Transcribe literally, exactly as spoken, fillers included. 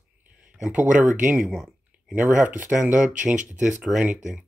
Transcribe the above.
and put whatever game you want. You never have to stand up, change the disc or anything.